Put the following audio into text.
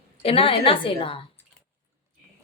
என்ன என்ன செய்யணும்?